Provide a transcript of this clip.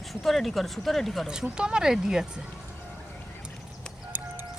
সুতো রেডি করো, সুতো রেডি করো। সুতো আমার রেডি আছে।